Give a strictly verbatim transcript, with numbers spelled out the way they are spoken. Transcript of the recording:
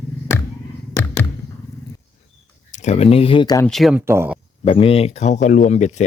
ครับอันนี้คือการเชื่อมต่อแบบนี้เขาก็รวมเบ็ดเสร็จ